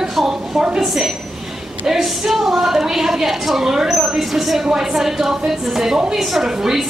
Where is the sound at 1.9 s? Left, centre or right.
Centre.